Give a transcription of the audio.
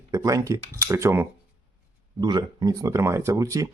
Тепленькі, при цьому дуже міцно тримається в руці.